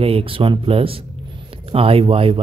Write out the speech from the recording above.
X1 plus Iy.